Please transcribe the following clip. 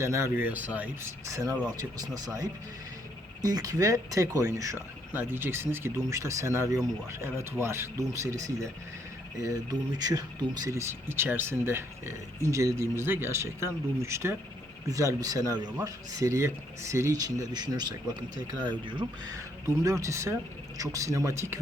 Senaryoya sahip, senaryo altyapısına sahip ilk ve tek oyunu şu an. Ha, diyeceksiniz ki Doom 3'te senaryo mu var? Evet var. Doom serisiyle Doom 3'ü Doom serisi içerisinde incelediğimizde gerçekten Doom 3'te güzel bir senaryo var. Seri içinde düşünürsek, bakın tekrar ediyorum. Doom 4 ise çok sinematik.